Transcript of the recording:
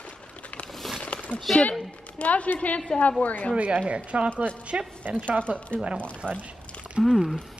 Finn, now's your chance to have Oreo. What do we got here? Chocolate chip and chocolate. Ooh, I don't want fudge.